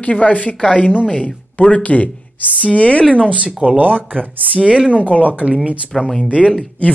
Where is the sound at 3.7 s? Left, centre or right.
Right.